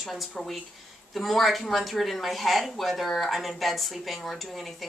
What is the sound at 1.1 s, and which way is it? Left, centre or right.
Speech, centre.